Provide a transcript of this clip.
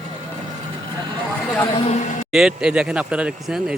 Gate এই দেখেন আপনারা দেখতেছেন।